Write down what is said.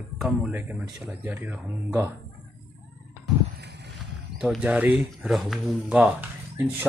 कम हूँ, लेकिन मैं इंशाल्लाह जारी रहूँगा, तो जारी रहूँगा इंशाअल्लाह।